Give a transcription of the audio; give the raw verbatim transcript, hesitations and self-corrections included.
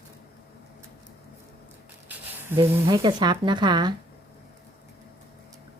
ดึงให้กระชับนะคะ